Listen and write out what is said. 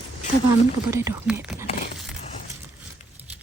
แต่ว่ามันก็บ่ได้ดอกใหญ่ปานนั้นเด้